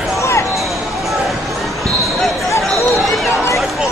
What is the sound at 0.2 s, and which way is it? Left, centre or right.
Basketball bounce, left.